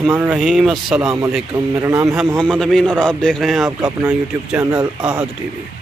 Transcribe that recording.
रहीम। अस्सलाम वालेकुम। मेरा नाम है मोहम्मद अमीन और आप देख रहे हैं आपका अपना यूट्यूब चैनल आहद टीवी।